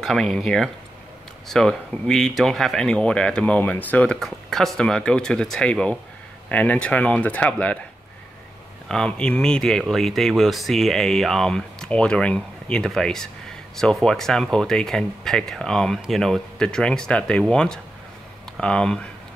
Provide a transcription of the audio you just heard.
Coming in here. So we don't have any order at the moment. So the customer go to the table and then turn on the tablet. Immediately they will see a ordering interface. So for example, they can pick the drinks that they want.